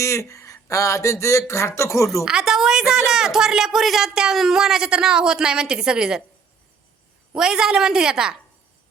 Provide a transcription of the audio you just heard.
त्यांचे एक खातं खोलू. आता वय झालं थोरल्या पुरीच्या, त्या मनाच्या तर नाव होत नाही म्हणते ती सगळीजण. वय झालं म्हणते ती आता.